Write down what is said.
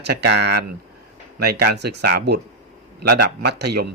ชการ ในการศึกษาบุตรระดับมัธยม